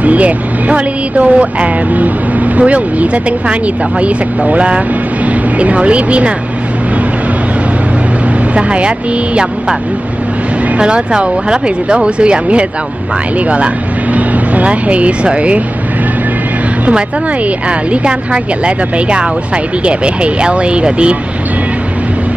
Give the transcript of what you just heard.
嘅，因為呢啲都好容易，即係叮翻熱就可以食到啦。然後呢邊啊，就係一啲飲品，係咯，就係咯，平時都好少飲嘅，就唔買呢個啦。係啦，汽水，同埋真係呢間 Target 咧就比較細啲嘅，比起 LA 嗰啲。